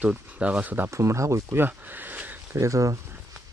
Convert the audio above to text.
또 나가서 납품을 하고 있고요. 그래서.